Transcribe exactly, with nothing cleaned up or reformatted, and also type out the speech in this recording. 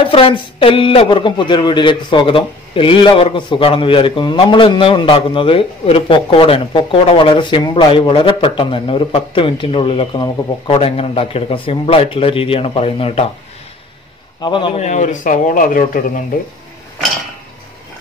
Friends, എല്ലാവർക്കും പുതിയൊരു വീഡിയോയിലേക്ക് സ്വാഗതം. എല്ലാവർക്കും സുഖമാണെന്ന് വിചാരിക്കുന്നു. നമ്മൾ ഇന്ന് ഉണ്ടാക്കുന്നത് ഒരു പൊക്കോടയാണ്. പൊക്കോട വളരെ സിമ്പിളായി വളരെ പെട്ടെന്ന് തന്നെ ഒരു പത്ത് മിനിറ്റിന്റെ ഉള്ളിലൊക്കെ നമുക്ക് പൊക്കോട എങ്ങനെ ഉണ്ടാക്കിയെടുക്കാം, സിമ്പിളായിട്ടുള്ള രീതിയാണ് പറയുന്നത് കേട്ടോ. അപ്പോൾ നമ്മൾ ഞാൻ ഒരു സവോള അതിലോട്ട് ഇടുന്നുണ്ട്.